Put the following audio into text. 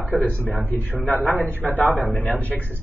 Abgerissen wären, die schon lange nicht mehr da wären, wenn er nicht existiert.